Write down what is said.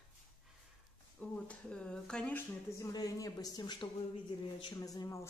Вот, конечно, это земля и небо с тем, что вы увидели, чем я занималась.